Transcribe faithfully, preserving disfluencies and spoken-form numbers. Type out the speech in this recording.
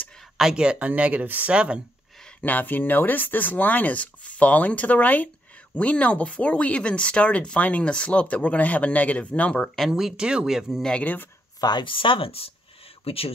I get a negative seven. Now, if you notice, this line is falling to the right. We know before we even started finding the slope that we're gonna have a negative number, and we do. We have negative five sevenths. We choose